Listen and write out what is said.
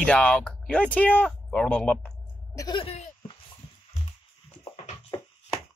Dog. You right here?